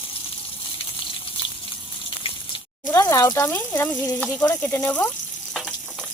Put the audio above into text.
বন্ধুরা, লাউটা আমি এরকম ঝিরি ঝিরি করে কেটে নেব।